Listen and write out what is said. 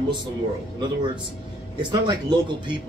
Muslim world. In other words, it's not like local people.